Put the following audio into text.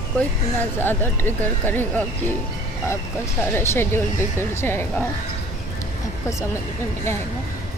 को इतना ज़्यादा ट्रिगर करेगा कि आपका सारा शेड्यूल बिगड़ जाएगा, आपको समझ में भी नहीं आएगा।